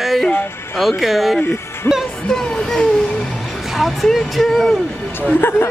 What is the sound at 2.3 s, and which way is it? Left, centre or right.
Speech, centre.